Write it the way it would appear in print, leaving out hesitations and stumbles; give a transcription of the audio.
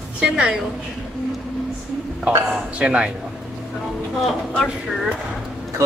鲜奶油。哦，鲜奶油。然后20。